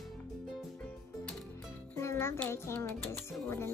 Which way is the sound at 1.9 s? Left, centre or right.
Left.